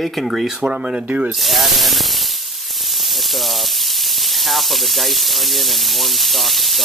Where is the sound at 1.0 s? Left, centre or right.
Right.